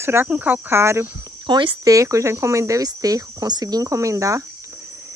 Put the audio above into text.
Misturar com calcário, com esterco, eu já encomendei o esterco, consegui encomendar.